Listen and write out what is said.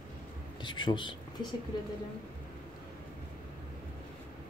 Geçmiş olsun. Teşekkür ederim.